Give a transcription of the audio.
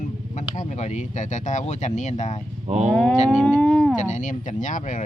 มันค่ายไม่ค่อยดี แต่ถ้าว่าจันเนียนได้ โอ้ จันนี้จันไอเนี่ยมันจันยาบเลย